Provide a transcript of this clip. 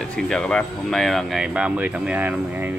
Xin chào các bác, hôm nay là ngày 30 tháng 12 năm.